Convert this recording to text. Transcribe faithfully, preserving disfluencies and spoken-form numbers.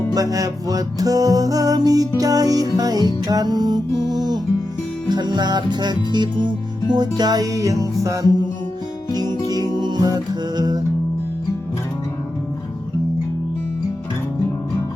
แบบว่าเธอมีใจให้กัน ขนาดแค่คิดหัวใจยังสั่น จริงๆนะเธอ